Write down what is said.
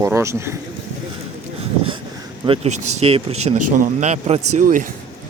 Порожнє. Виключно з тієї причини, що воно не працює.